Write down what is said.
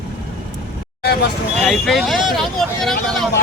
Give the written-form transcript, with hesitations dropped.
అయిపోయింది.